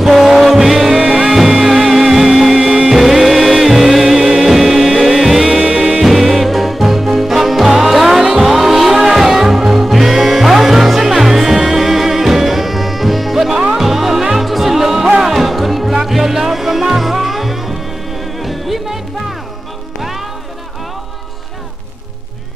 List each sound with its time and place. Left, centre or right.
0.0 s music: centre
0.9 s music: centre
1.3 s music: centre
2.5 s music: right
3.0 s music: centre
5.6 s music: right
6.0 s music: centre
20.0 s music: centre